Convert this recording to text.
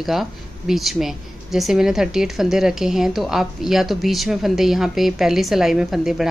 बीच में। जैसे मैंने 38 फंदे रखे हैं तो आप या तो बीच में फंदे यहाँ पे पहली सिलाई में फंदे बढ़ा।